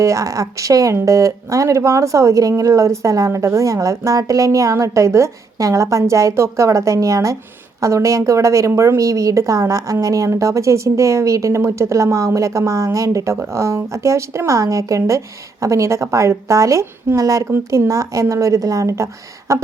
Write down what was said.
അക്ഷയുണ്ട്, അങ്ങനെ ഒരുപാട് സൗകര്യങ്ങളുള്ള ഒരു സ്ഥലമാണ് കേട്ടോ ഇത്. ഞങ്ങളെ നാട്ടിൽ തന്നെയാണ് കേട്ടോ ഇത്. ഞങ്ങളെ പഞ്ചായത്തൊക്കെ ഇവിടെ തന്നെയാണ്. അതുകൊണ്ട് ഞങ്ങൾക്ക് ഇവിടെ വരുമ്പോഴും ഈ വീട് കാണാം, അങ്ങനെയാണ് കേട്ടോ. അപ്പോൾ ചേച്ചീന്റെ വീടിന്റെ മുറ്റത്തുള്ള മാവുമ്മലൊക്കെ മാങ്ങ ഉണ്ട് കേട്ടോ. അത്യാവശ്യത്തിന് മാങ്ങയൊക്കെ ഉണ്ട്. അപ്പം ഇനി ഇതൊക്കെ പഴുത്താൽ എല്ലാവർക്കും തിന്നാം എന്നുള്ളൊരിതിലാണ് കേട്ടോ. അപ്പോൾ.